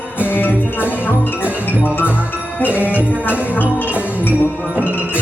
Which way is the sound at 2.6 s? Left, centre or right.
Left.